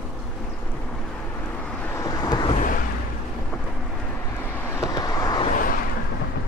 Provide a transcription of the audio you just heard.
(no speech)